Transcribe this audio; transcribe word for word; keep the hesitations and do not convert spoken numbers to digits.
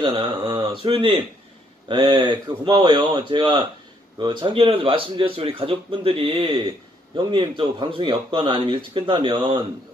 잖아. 어, 소유님, 예, 그 고마워요. 제가 그 작년에도 말씀드렸죠. 우리 가족분들이 형님 또 방송이 없거나 아니면 일찍 끝나면.